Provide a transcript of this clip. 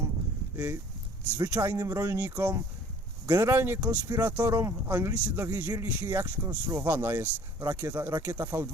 Zwyczajnym rolnikom, generalnie konspiratorom. Anglicy dowiedzieli się, jak skonstruowana jest rakieta V2.